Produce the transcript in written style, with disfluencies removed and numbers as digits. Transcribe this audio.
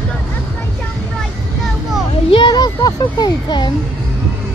Upside down right no more. Yeah, that's okay, Tim.